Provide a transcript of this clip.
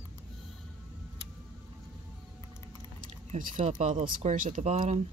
You have to fill up all those squares at the bottom.